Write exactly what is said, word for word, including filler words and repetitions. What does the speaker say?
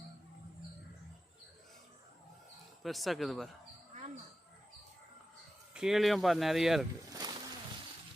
பெருசாக இருக்குது பாரு. கீழேயும் பாரு, நிறைய இருக்குது.